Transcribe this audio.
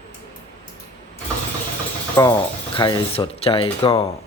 ก็ใครสนใจก็